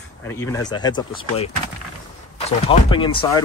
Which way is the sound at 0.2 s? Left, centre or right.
Centre.